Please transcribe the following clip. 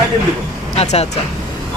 Item দিব। আচ্ছা আচ্ছা।